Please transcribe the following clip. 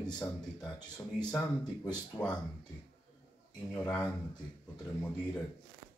Di santità. Ci sono i santi questuanti, ignoranti, potremmo dire.